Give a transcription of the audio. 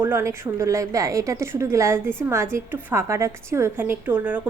অনেক সুন্দর লাগবে। আর এটাতে শুধু গ্লাস দিছি, মাঝে একটু ফাঁকা রাখছি, ওইখানে একটু অন্যরকম।